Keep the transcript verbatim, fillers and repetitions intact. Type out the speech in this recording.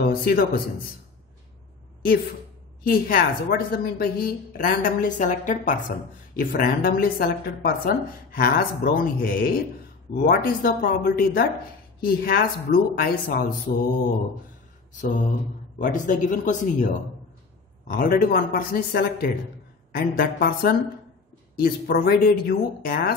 So see the questions. If he has, what is the mean by he? Randomly selected person. If randomly selected person has brown hair, what is the probability that he has blue eyes also? So what is the given question here? Already one person is selected and that person is provided you as